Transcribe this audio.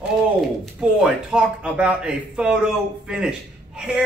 Oh boy, talk about a photo finish. Hair.